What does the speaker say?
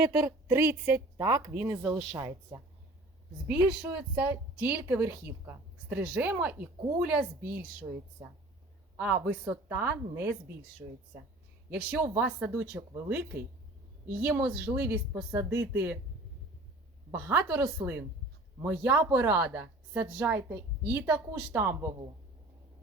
Метр 30, так він і залишається. Збільшується тільки верхівка. Стрижемо, і куля збільшується, а висота не збільшується. Якщо у вас садочок великий і є можливість посадити багато рослин, моя порада: саджайте і таку штамбову,